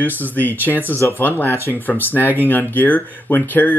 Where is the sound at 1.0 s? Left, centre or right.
Left.